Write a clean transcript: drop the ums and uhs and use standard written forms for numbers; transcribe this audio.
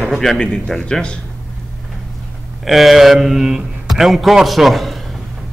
Proprio Ambient Intelligence. È un corso.